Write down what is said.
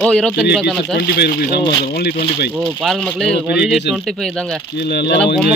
ஓ, 25 ரூபா தானே sir? 25 rupees. ஆமாம் சார், ஒன்லி 25. ஓ, பாருங்க மக்களே, ஒன்லி 25 தாங்க. கீழே எல்லாம். இதெல்லாம் பொம்மை.